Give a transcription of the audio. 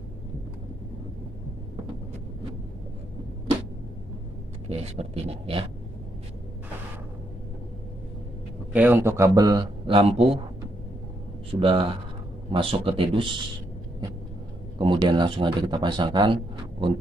Oke, seperti ini ya. Oke, untuk kabel lampu sudah masuk ke tedus ya. Kemudian langsung aja kita pasangkan.